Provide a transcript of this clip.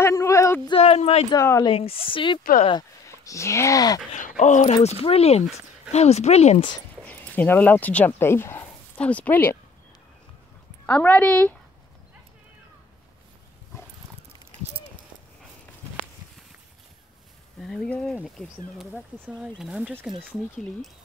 Well done, my darling. Super. Yeah. Oh, that was brilliant. That was brilliant. You're not allowed to jump, babe. That was brilliant. I'm ready. And there we go. And it gives them a lot of exercise. And I'm just going to sneakily